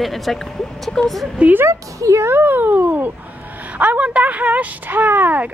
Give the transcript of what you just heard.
It's like, ooh, tickles. These are cute. I want the hashtag.